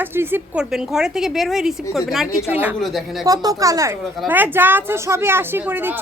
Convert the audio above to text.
Receive করবেন, ঘরে থেকে বের হয়ে রিসিভ করবেন, আর কিছুই না। কত কালার ভাইয়া, যা আছে সবই 80 করে দিচ্ছি।